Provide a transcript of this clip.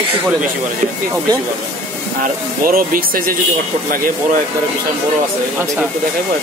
বেশি পড়ে যায়, বেশি পড়ে যায়। আর বড় বিগ সাইজের যদি হটপট লাগে, বড় একবারে বিশাল বড় আছে, একটু দেখাইবো।